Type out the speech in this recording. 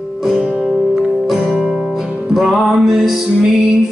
Promise me.